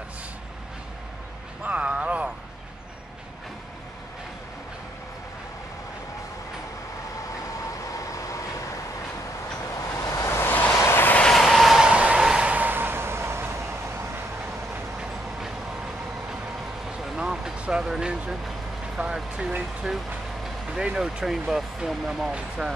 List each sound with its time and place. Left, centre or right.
1.6 s a sound: right
7.8 s vehicle: left
9.8 s vehicle: left
10.2 s a sound: left
10.8 s vehicle: left
11.2 s vehicle: centre
11.8 s train: centre
12.2 s vehicle: centre
12.4 s vehicle: right
17.0 s vehicle: centre
17.6 s a sound: centre
18.9 s vehicle: centre
20.7 s speech: centre